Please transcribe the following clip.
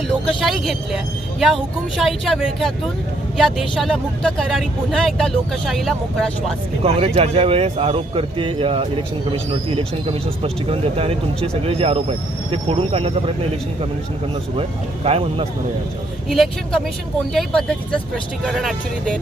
लोकशाही घेतली आहे, या हुकुमशाहीच्या विळख्यातून या देशाला मुक्त करा आणि पुन्हा एकदा लोकशाहीला मोकळा श्वास घ्या. काँग्रेस ज्या ज्या वेळेस आरोप करते इलेक्शन कमिशनवरती, इलेक्शन कमिशन स्पष्टीकरण देत आहे आणि तुमचे सगळे जे आरोप आहेत ते खोडून काढण्याचा प्रयत्न इलेक्शन कमिशन करणं सुरू आहे. काय म्हणणं असणार आहे याच्यावर? इलेक्शन कमिशन कोणत्याही पद्धतीचं स्पष्टीकरण ॲक्च्युली देत.